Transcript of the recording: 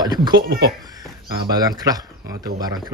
Jugok boh. Ha, barang craft. Ha, tu barang.